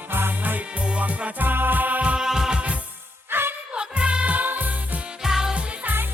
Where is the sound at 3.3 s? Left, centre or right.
Right.